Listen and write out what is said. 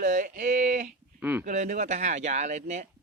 เลย เอ๊ะ ก็เลยนึกว่าจะหายาอะไรเนี่ย